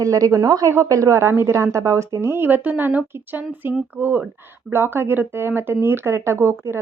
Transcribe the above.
ಎಲ್ಲರಿಗೂ. I hope ಎಲ್ಲರೂ ಆರಾಮಿದ್ದೀರಾ ಅಂತ ಭಾವಿಸ್ತೀನಿ. ಇವತ್ತು ನಾನು kitchen sink block ಆಗಿರುತ್ತೆ ಮತ್ತು ನೀರು ಕರೆಕ್ಟಾಗಿ ಹೋಗ್ತಿರಲ್ಲ.